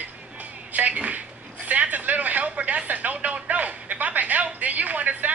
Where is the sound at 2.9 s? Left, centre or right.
Right.